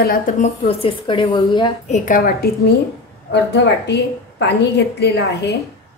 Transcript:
चला तर मग प्रोसेसकडे वळूया. एका वाटीत मी अर्ध वाटी पाणी घेतलेलं आहे.